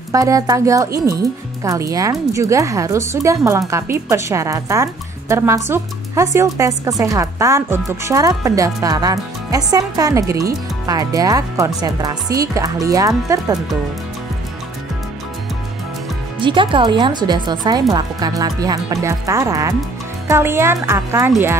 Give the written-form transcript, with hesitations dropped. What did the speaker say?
Pada tanggal ini, kalian juga harus sudah melengkapi persyaratan termasuk hasil tes kesehatan untuk syarat pendaftaran SMK negeri pada konsentrasi keahlian tertentu. Jika kalian sudah selesai melakukan latihan pendaftaran, kalian akan diarahkan.